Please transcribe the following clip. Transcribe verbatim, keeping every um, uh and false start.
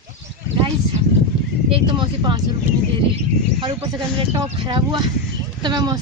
Guys एक तो मौसी पाँच सौ रुपये नहीं दे रही और ऊपर से अगर मेरा टॉप खराब हुआ तो मैं मौसी।